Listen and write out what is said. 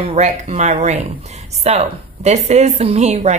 Wreck my ring. So this is me wrecking.